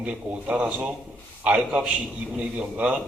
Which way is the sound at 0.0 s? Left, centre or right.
Centre.